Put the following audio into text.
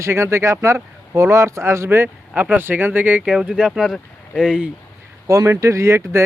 সেখান থেকে আপনার ফলোয়ার্স আসবে। আপনার সেখান থেকে কেউ যদি আপনার এই কমেন্টে রিয়েক্ট দেয়।